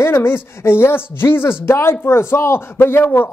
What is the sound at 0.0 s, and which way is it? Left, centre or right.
A man's voice, left.